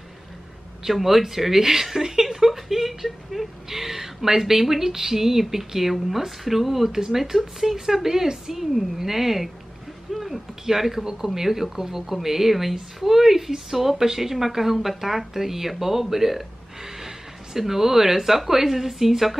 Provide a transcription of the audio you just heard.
Tinha um monte de cerveja assim no vídeo. Mas bem bonitinho, piquei algumas frutas, mas tudo sem saber, assim, né? Que hora que eu vou comer, o que eu vou comer, mas foi, fiz sopa cheia de macarrão, batata e abóbora, cenoura, só coisas assim, só.